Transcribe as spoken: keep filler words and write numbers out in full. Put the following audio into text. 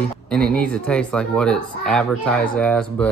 And it needs to taste like what it's advertised as, but.